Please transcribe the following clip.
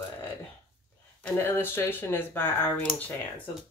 And the illustration is by Irene Chan. So